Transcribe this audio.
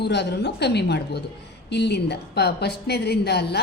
3 ಆದ್ರೂ ಕಮ್ಮಿ ಮಾಡ್ಬೋದು. ಇಲ್ಲಿಂದ ಫಸ್ಟ್ನೇದ್ರಿಂದ ಅಲ್ಲ.